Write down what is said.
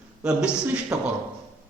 বা বিশ্লিষ্টকরণ।